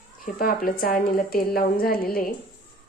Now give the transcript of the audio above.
हे पहा, आपलं चाळणीला तेल लावून झालेलं आहे.